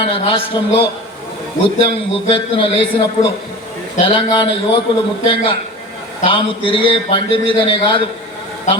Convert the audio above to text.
రాష్ట్రంలో ఉద్యమం ఉవ్వెత్తున లేచినప్పుడు తెలంగాణ యువకులు ముఖ్యంగా తాము తిరిగే బండి మీదనే కాదు, తమ